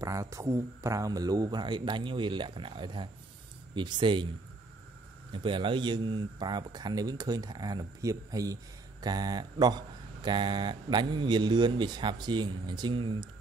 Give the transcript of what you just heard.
ប្រើធូបប្រើម្លូប្រើអីដាញ់វាលក្ខណៈឲ្យថាវាផ្សេង។ នៅពេលឥឡូវយើងប្រើប្រខណ្ឌនេះវិញឃើញថាអានុភាពហើយការដោះការដាញ់វាលឿនវាឆាប់ជាងអញ្ចឹង។